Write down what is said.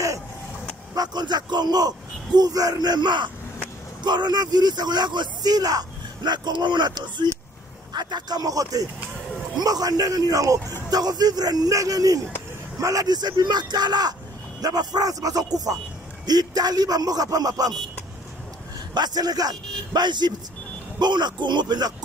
Bakonzi ya Congo, gouvernement, coronavirus ekoya kosila na Congo mona tozwi ataka moko te. Mboka ndenge nini yango tokovivre ndenge nini? Maladi se bima kala na bafrance bazokufa, Italie, bamboka pambapamba, Basénégal, Baegypte, bongo na Congo mpenza.